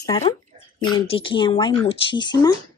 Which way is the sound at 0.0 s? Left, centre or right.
Centre.